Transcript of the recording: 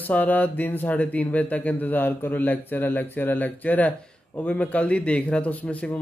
सारा दिन 3:30 बजे तक इंतज़ार करो, लेक्चर है लेक्चर है लेक्चर है। और भाई मैं कल ही देख रहा था, उसमें से।